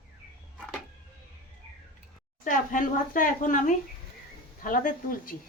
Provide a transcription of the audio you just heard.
Fan ভাতটা এখন আমি থালাতে তুলছি।